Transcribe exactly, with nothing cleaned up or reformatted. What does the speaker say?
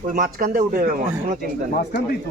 ওই মাঝখান দিয়ে উঠে যাবে মাছ, কোনো চিন্তা নেই। মাঝখান।